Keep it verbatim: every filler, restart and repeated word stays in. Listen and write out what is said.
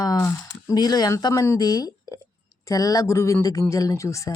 మీలో ఎంతమంది తెల్ల గురువింద గింజలను చూశారు?